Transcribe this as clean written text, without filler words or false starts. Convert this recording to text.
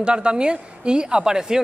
También y apareció.